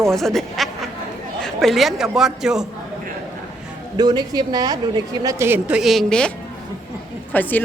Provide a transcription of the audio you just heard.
ซะเด้ ไปเรียนกับบอสโจ ดูในคลิปนะ ดูในคลิปนะ จะเห็นตัวเองเด้ ข่อยสิ